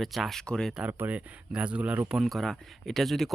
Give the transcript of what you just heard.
চাষ করে তারপরে গাছগুলা রোপণ করা, এটা যদি।